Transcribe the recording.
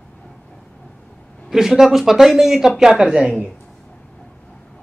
कृष्ण का कुछ पता ही नहीं है कब क्या कर जाएंगे।